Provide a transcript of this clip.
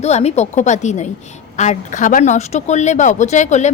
আমি পক্ষপাতী নই। আর খাবার নষ্ট করলে বা অপচয় করলে।